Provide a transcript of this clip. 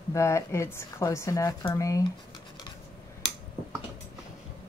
but it's close enough for me.